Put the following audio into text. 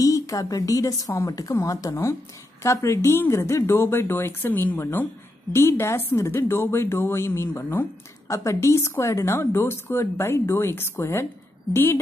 D capital D dash ஃபார்மட்டுக்கு மாற்றணும். Capital டிங்கிறது to by to எக்ஸை மீன் பண்ணும், டி டேஷ்ங்கிறது to by to ஒய்யை மீன் பண்ணும். அப்போ D ஸ்கொயர்டுனா doh squared by doh x squared, D.